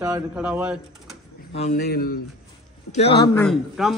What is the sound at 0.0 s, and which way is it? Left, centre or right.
A man's voice, centre.